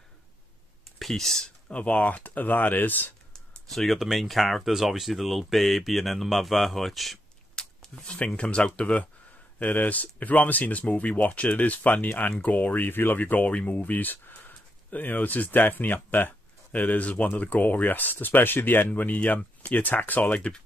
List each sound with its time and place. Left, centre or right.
0.9 s speech: centre
1.7 s speech: left
3.3 s speech: centre
7.5 s a sound: centre
8.4 s speech: left